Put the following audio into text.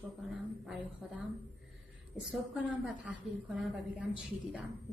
بکنم برای خودم، stop کنم و تحلیل کنم و بگم چی دیدم.